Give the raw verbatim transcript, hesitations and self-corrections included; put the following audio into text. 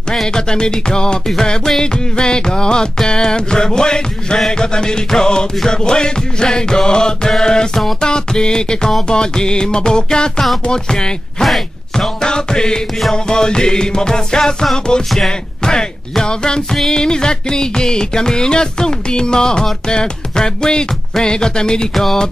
Gingotte América, puis je bois du gingotte. Je bois du gingotte América, puis je bois du gingotte. Ils sont entrés et qu'on volé mon beau casque en peau de chien. Hey! Sont entrés, puis ont volé mon beau casque en peau de chien. Hey! Là, je me suis mis à crier comme une souris morte. Je bois du gingotte América.